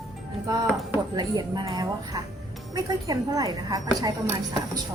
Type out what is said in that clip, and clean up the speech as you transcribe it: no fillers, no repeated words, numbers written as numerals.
มันก็บดละเอียดมาแล้วอะค่ะ ไม่ค่อยเค็มเท่าไหร่นะคะ ก็ใช้ประมาณ 3 ช้อน